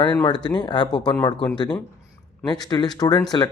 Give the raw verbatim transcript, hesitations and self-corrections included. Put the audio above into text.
ನಾನೇನು ಮಾಡ್ತೀನಿ, app open ಮಾಡ್ಕೊತೀನಿ. ನೆಕ್ಸ್ಟ್ ಇಲ್ಲಿ ಸ್ಟೂಡೆಂಟ್ ಸೆಲೆಕ್ಟ್.